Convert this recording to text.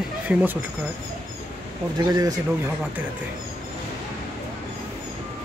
Famous हो चुका है और जगह जगह से लोग यहाँ पर आते रहते हैं।